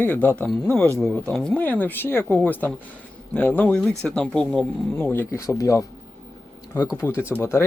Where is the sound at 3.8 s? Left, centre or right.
Centre.